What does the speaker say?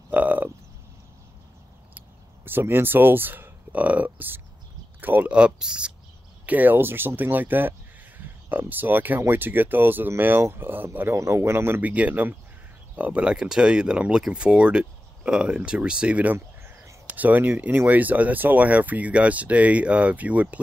Some insoles called Upscales or something like that. So I can't wait to get those in the mail. I don't know when I'm going to be getting them, but I can tell you that I'm looking forward to receiving them. So anyways, that's all I have for you guys today. If you would please.